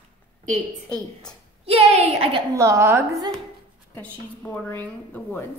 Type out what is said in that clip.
8. 8. Yay! I get logs because she's bordering the woods.